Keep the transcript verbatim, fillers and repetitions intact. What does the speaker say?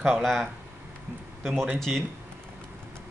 Khẩu là từ một đến chín.